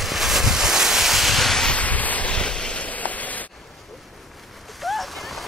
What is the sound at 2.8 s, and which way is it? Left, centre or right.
Rain on surface, left.